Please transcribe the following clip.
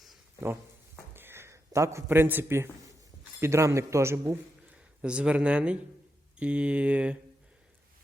О. Так, в принципі, підрамник теж був звернений. І.